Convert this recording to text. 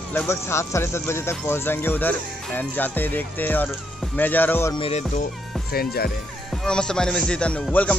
लगभग 7 साढ़े 7 बजे तक पहुंच जाएंगे उधर। एंड जाते हैं देखते हैं, और मैं जा रहा हूँ और मेरे दो फ्रेंड जा रहे हैं। नमस्ते, my name is Jeet and welcome.